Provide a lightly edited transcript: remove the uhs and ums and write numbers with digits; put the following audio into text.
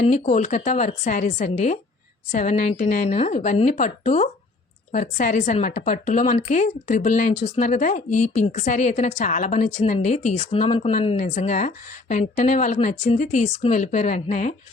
అన్ని కోల్కతా వర్క్ శారీస్ అండి. 799. ఇవన్నీ పట్టు వర్క్ శారీస్ అనమాట. పట్టులో మనకి 999 చూస్తున్నారు కదా. ఈ పింక్ శారీ అయితే నాకు చాలా బాగా నచ్చిందండి. తీసుకుందాం అనుకున్నాను నిజంగా. వెంటనే వాళ్ళకి నచ్చింది, తీసుకుని వెళ్ళిపోయారు వెంటనే.